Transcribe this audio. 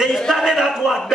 They study that word.